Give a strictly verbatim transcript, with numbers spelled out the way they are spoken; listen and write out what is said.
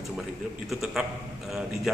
Sumber hidup itu tetap uh, dijaga.